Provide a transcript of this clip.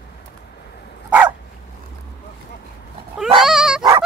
엄마!